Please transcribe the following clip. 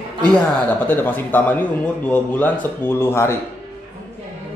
Iya, dapatnya ada vaksin pertama ini umur 2 bulan 10 hari.